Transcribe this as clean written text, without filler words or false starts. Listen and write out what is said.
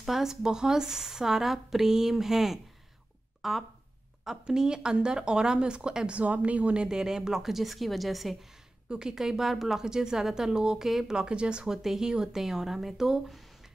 पास बहुत सारा प्रेम है, आप अपनी अंदर ऑरा में उसको एब्जॉर्ब नहीं होने दे रहे हैं ब्लॉकेजेस की वजह से, क्योंकि कई बार ब्लॉकेजेस, ज़्यादातर लोगों के ब्लॉकेजेस होते ही होते हैं ऑरा में। तो।